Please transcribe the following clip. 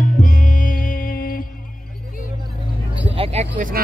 Ek wis.